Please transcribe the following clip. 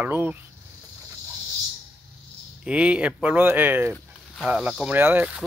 Luz y el pueblo de la comunidad de Cruz.